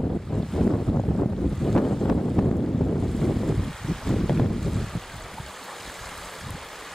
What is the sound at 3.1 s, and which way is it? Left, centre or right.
Boat, centre.